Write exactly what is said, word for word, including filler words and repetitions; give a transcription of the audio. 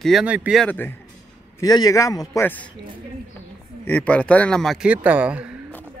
Aquí ya no hay pierde. Aquí ya llegamos, pues. Y para estar en la maquita, ¿va?